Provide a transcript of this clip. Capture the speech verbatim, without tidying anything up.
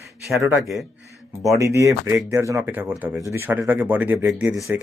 শ্যাডোটাকে body দিয়ে break দেওয়ার জন্য অপেক্ষা করতে হবে। যদি শ্যাডোটাকে বডি দিয়ে ব্রেক দিয়ে দিছে।